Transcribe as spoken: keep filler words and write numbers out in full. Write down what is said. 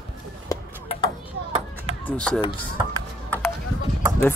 Two serves.